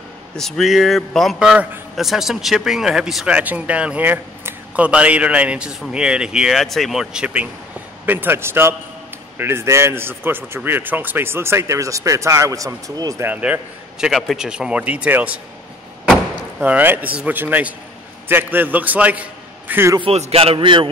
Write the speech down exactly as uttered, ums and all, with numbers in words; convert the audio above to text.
This rear bumper does have some chipping or heavy scratching down here. Call about eight or nine inches from here to here. I'd say more chipping. Been touched up, but it is there. And this is of course what your rear trunk space looks like. There is a spare tire with some tools down there. Check out pictures for more details. All right, this is what your nice deck lid looks like. Beautiful. It's got a rear